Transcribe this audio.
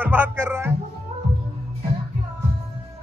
बर्बाद कर रहा है।